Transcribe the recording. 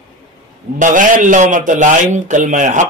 बगैर लौमत लाइम कलमा हक।